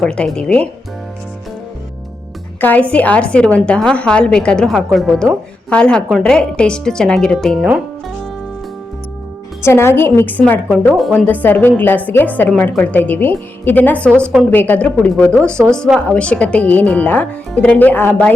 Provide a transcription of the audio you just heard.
ಕೊಳ್ತಾ ಇದ್ದೀವಿ. ಕಾಯಿಸಿ ಆರಿಸಿರುವಂತಹ ಹಾಲು ಬೇಕಾದರೂ ಹಾಕ್ಕೊಳ್ಬೋದು. ಹಾಲು ಹಾಕ್ಕೊಂಡ್ರೆ ಟೇಸ್ಟ್ ಚೆನ್ನಾಗಿರುತ್ತೆ. ಇನ್ನು ಚೆನ್ನಾಗಿ ಮಿಕ್ಸ್ ಮಾಡಿಕೊಂಡು ಒಂದು ಸರ್ವಿಂಗ್ ಗ್ಲಾಸ್ಗೆ ಸರ್ವ್ ಮಾಡ್ಕೊಳ್ತಾ ಇದ್ದೀವಿ. ಇದನ್ನು ಸೋಸ್ಕೊಂಡು ಬೇಕಾದರೂ ಕುಡಿಬೋದು. ಸೋಸುವ ಅವಶ್ಯಕತೆ ಏನಿಲ್ಲ. ಇದರಲ್ಲಿ ಆ ಬಾಯಿ.